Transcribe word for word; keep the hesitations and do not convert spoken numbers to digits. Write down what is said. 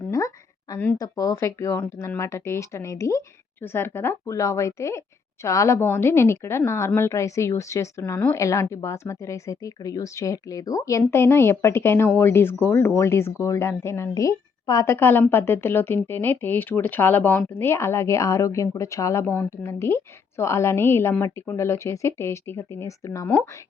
అంత పర్ఫెక్ట్గా ఉంటుందన్నమాట టేస్ట్ అనేది. చూసారు కదా, పులావ్ అయితే చాలా బాగుంది. నేను ఇక్కడ normal rice use చేస్తున్నాను, ఎలాంటి బాస్మతి రైస్ అయితే ఇక్కడ యూస్ చేయట్లేదు. ఎంతైనా ఎప్పటికైనా old is gold, old is gold అంతేనండి. పాతకాలం పద్ధతిలో తింటేనే టేస్ట్ కూడా చాలా బాగుంటుంది, అలాగే ఆరోగ్యం కూడా చాలా బాగుంటుందండి. సో అలానే ఇలా మట్టి కుండలో చేసి టేస్టీగా తినేస్తున్నాము.